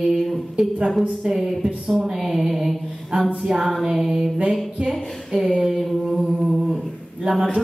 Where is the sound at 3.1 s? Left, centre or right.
Right.